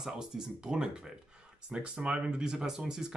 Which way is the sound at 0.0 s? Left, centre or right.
Centre.